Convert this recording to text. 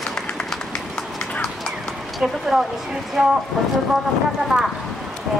池袋西口をご通行の皆様、